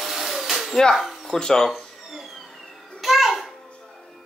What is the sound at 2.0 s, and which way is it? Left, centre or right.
Cat, centre.